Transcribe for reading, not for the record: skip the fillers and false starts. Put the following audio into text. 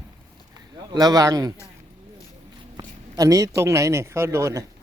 ระวัง อันนี้ตรงไหนเนี่ยเขาโดนอะ